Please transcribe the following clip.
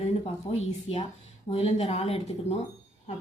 பார்ப்போம் ஈஸியாக. முதல்ல இந்த இறாலை எடுத்துக்கணும்.